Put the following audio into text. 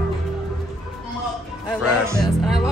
I love this. And I love